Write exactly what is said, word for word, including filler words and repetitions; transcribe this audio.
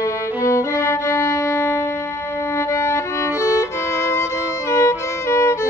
(no speech)